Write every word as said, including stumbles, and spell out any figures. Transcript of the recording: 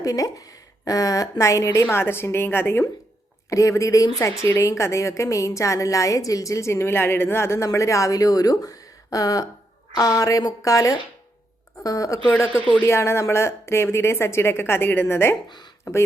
പിന്നെ നയനയുടെയും ആദർശിന്റെയും കഥയും രേവതിയുടെയും സച്ചിയുടെയും കഥയൊക്കെ മെയിൻ ചാനലായ ജിൽ ജിൽ ചിന്നുവിലാണ് ഇടുന്നത്. അത് നമ്മൾ രാവിലെ ഒരു ആറേ മുക്കാൽ ഒക്കെ കൂടിയാണ് നമ്മൾ രേവതിയുടെയും സച്ചിയുടെയൊക്കെ കഥ ഇടുന്നത്. അപ്പോൾ.